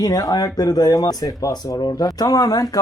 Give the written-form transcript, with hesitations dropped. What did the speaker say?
Yine ayakları dayama sehpası var orada. Tamamen